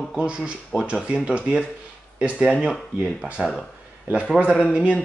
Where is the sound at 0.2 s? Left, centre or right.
Centre.